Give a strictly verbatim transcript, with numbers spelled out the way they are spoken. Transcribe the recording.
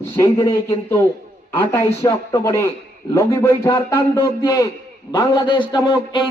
সেই দিনেই কিন্তু আঠাইশে অক্টোবরে লগি বৈঠার তাণ্ডব দিয়ে বাংলাদেশ নামক এই।